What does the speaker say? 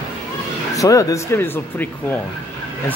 So yeah, this game is pretty cool. And